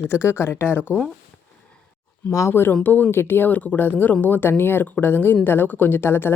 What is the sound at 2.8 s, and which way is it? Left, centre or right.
Speech, left.